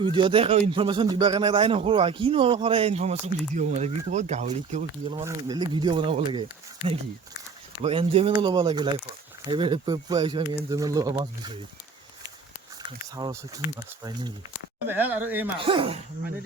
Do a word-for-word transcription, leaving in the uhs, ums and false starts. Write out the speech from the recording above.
ভিডিঅ'তে information দিবৰ কাৰণে তাই নকৰোঁ আৰু কিনো আৰু সদায় ইনফৰমেশ্যন ভিডিঅ' বনাই থাকিবি ক'ত গাহৰি কিয় কি অলপমান বেলেগ ভিডিঅ' বনাব লাগে নে কি অলপ এনজয়মেণ্টো ল'ব লাগে লাইফত। সেইবাবে পুৱা আহিছোঁ আমি এনজয়মেণ্ট ল'ব মাছ বিচাৰি। চাওঁ আছোঁ কি মাছ পায় নেকি। আৰু এই মাছ।